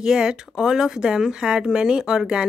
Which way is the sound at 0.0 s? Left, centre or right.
Centre.